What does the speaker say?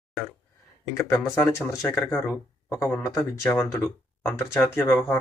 ఇంకా పెమ్మసాని చంద్రశేఖర్ గారు ఒక ఉన్నత విద్యావంతుడు. అంతర్జాతీయ వ్యవహారాలు.